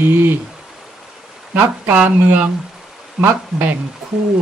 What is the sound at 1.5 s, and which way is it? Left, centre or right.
Speech, right.